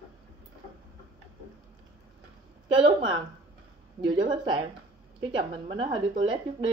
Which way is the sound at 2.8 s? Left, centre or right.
Right.